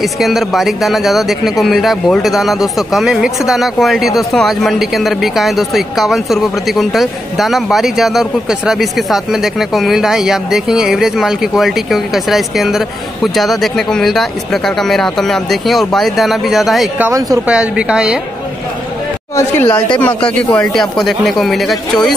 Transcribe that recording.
इसके अंदर बारीक दाना ज़्यादा देखने को मिल रहा है, बोल्ट दाना दोस्तों कम है। मिक्स दाना क्वालिटी दोस्तों आज मंडी के अंदर बिका है दोस्तों 5100 रुपये प्रति क्विंटल। दाना बारीक ज़्यादा और कुछ कचरा भी इसके साथ में देखने को मिल रहा है। ये आप देखेंगे एवरेज माल की क्वालिटी, क्योंकि कचरा इसके अंदर कुछ ज़्यादा देखने को मिल रहा है। इस प्रकार का मेरे हाथों में आप देखेंगे और बारीक दाना भी ज़्यादा है। 5100 रुपये आज बिका है ये। आज की लाल टाइप मक्का की क्वालिटी आपको देखने को मिलेगा। 24।